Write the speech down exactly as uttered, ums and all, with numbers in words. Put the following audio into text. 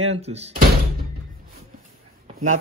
Na